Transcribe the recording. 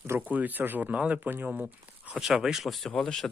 Друкуються журнали по ньому, хоча вийшло всього лише.